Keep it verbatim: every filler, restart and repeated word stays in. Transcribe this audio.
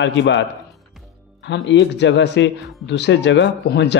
की बात, हम एक जगह से दूसरे जगह पहुंच।